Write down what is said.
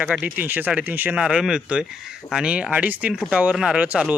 काठी 300-350 नारळ मिळतोय आणि 2.5-3 फुटावर नारळ चालू.